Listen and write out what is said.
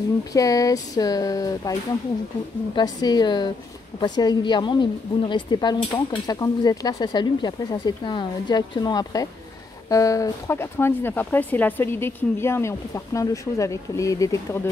Une pièce, par exemple, où vous passez régulièrement, mais vous ne restez pas longtemps. Comme ça, quand vous êtes là, ça s'allume, puis après, ça s'éteint directement après. 3,99. Après, c'est la seule idée qui me vient, mais on peut faire plein de choses avec les détecteurs.